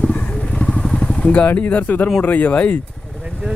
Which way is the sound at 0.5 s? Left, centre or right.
Centre.